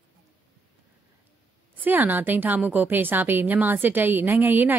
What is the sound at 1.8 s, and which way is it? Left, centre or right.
A woman's voice, right.